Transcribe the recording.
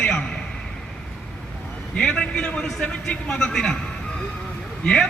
ഏതെങ്കിലും ഒരു സെമിറ്റിക് മതത്തിന്.